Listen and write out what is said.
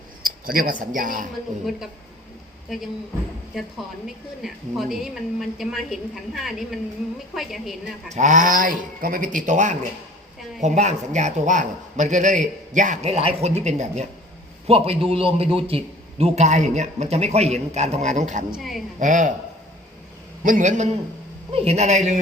เขาเรียกว่าสัญญา มันเหมือนกับ ก็ยังจะถอนไม่ขึ้นเนี่ยพอทีนี้มันจะมาเห็นขันธ์ห้านี้มันไม่ค่อยจะเห็นนะคะ ใช่ก็ไม่ไปติดตัวว่างเนี่ย ใช่ ความว่างสัญญาตัวว่างอะมันก็เลยยากหลายๆคนที่เป็นแบบเนี้ย พวกไปดูลมไปดูจิต ดูกายอย่างเงี้ย มันจะไม่ค่อยเห็นการทำงานของขันธ์ ใช่ค่ะ เออ มันเหมือนมันไม่เห็นอะไรเลย